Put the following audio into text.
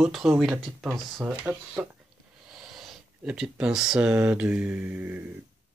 Autre, oui, la petite pince, hop, la petite pince du.